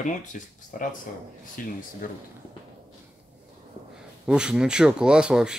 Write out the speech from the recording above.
Если постараться, сильно и соберут. Слушай, ну чё, класс вообще.